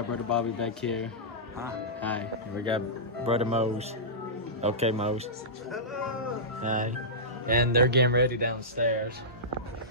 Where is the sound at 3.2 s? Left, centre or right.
Right.